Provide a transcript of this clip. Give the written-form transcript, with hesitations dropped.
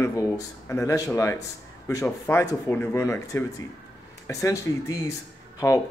Minerals and electrolytes, which are vital for neuronal activity. Essentially, these help